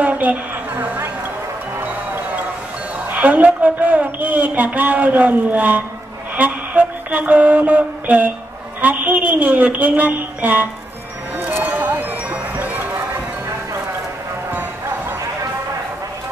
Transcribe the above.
うです。そのことを聞いたパオロンは、早速カゴを持って走りに行きました。